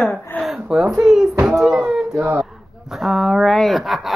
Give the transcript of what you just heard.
We'll see. Stay tuned. All right.